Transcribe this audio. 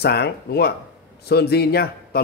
Sáng đúng không ạ? Sơn zin nhá. Toàn.